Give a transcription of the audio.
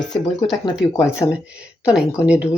Цибульку так напівкольцями, тоненько, не дуже.